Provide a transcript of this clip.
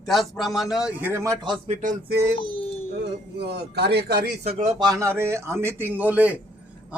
त्याचप्रमाणे हिरेमठ हॉस्पिटलचे कार्यकारी सगळं पाहणारे अमित इंगोले.